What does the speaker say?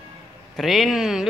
Green.